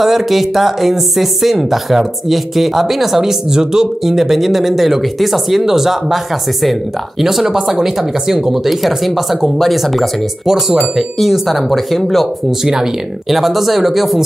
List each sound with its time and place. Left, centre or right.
0.0 s speech: centre
7.2 s speech: centre
10.4 s speech: centre
12.4 s speech: centre